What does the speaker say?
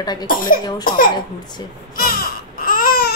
ওটাকে কোলে নিয়ে ও সমানে ঘুরছে।